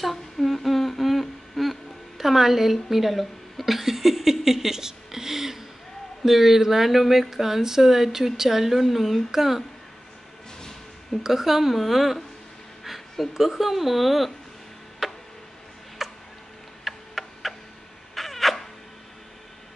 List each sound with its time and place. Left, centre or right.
0.0 s humming: centre
1.6 s a sound: centre
6.2 s speech: centre
11.2 s speech: centre
13.3 s speech: centre
15.0 s tick-tock: right
16.0 s tick-tock: centre
18.1 s a sound: centre